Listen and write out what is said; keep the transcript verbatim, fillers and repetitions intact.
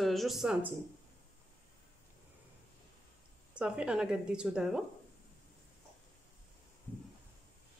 جوج سنتيم. صافي أنا قديتو دابا.